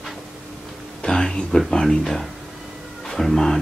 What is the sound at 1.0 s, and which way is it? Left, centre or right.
Speech, centre.